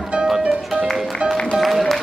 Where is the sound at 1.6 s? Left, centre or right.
Centre.